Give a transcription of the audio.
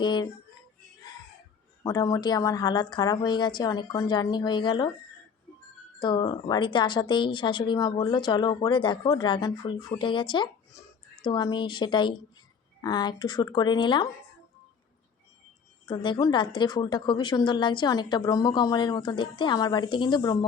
এর মোটামুটি আমার হালাত খারাপ হয়ে গেছে, অনেকক্ষণ জার্নি হয়ে গেল। তো বাড়িতে আসাতেই শাশুড়ি মা বলল, চলো ওপরে দেখো ড্রাগন ফুল ফুটে গেছে। তো আমি সেটাই একটু শ্যুট করে নিলাম। তো দেখুন রাত্রে ফুলটা খুবই সুন্দর লাগছে, অনেকটা ব্রহ্মকমলের মতো দেখতে। আমার বাড়িতে কিন্তু ব্রহ্ম।